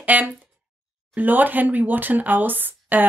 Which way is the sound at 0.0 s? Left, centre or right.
Right.